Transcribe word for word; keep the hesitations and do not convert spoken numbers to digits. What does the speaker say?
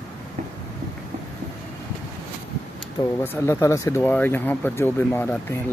तो बस अल्लाह ताला से दुआ है, यहाँ पर जो बीमार आते हैं।